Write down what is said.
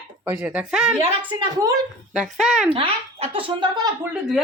ওই যে দেখছেন, ধুয়ে রাখছি না ফুল? দেখছেন? হ্যাঁ, এত সুন্দর করে ফুলটি ধুয়ে।